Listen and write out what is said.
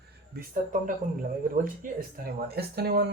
বিস্তার তো আমরা করে নিলাম, এবার বলছি কি স্থানীয় মান। স্থানীয় মান।